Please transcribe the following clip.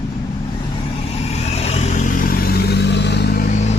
(no speech)